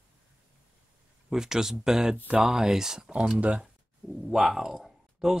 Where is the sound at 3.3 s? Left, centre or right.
Right.